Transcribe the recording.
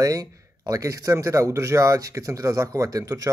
Ale keď chcem teda udržať, keď chcem teda zachovať tento čas,